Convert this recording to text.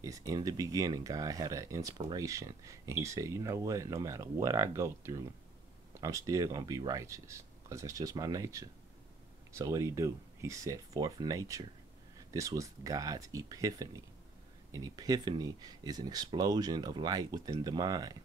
Is in the beginning, God had an inspiration, and he said, you know what? No matter what I go through, I'm still going to be righteous because that's just my nature. So what did he do? He set forth nature. This was God's epiphany. An epiphany is an explosion of light within the mind.